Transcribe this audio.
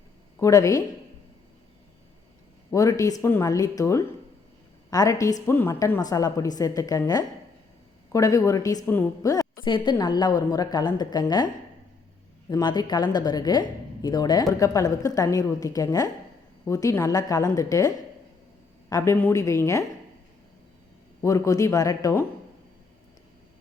கூடவே 1 டீஸ்பூன் மல்லித்தூள், அரை டீஸ்பூன் மட்டன் மசாலா பொடி சேர்த்துக்கங்க. கூடவே 1 டீஸ்பூன் உப்பு சேர்த்து நல்லா ஒரு முறை கலந்துக்கங்க. இது மாதிரி கலந்த பிறகு இதோட 1 கப் அளவுக்கு தண்ணீர் ஊற்றிக்கங்க. ஊற்றி நல்லா கலந்துட்டு அப்படியே மூடி வைங்க. ஒரு கொதி வரட்டும்.